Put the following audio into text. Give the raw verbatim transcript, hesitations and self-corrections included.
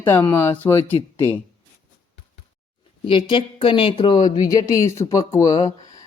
तम स्वचित्ते. यचेक्कनेत्रो द्विजटी सुपक्व.